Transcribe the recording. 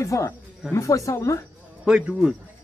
Ivan, não foi só uma? Foi duas.